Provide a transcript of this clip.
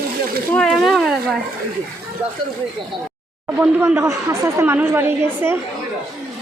ও, এমনি এমনি দেখবায়। বন্ধুগণ দেখো, আস্তে আস্তে মানুষ বাড়ি গেছে।